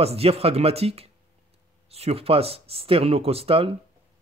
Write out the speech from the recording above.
Surface diaphragmatique, surface sternocostale.